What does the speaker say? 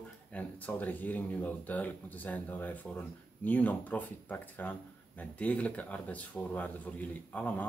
En het zal de regering nu wel duidelijk moeten zijn dat wij voor een nieuw non-profit pact gaan met degelijke arbeidsvoorwaarden voor jullie allemaal.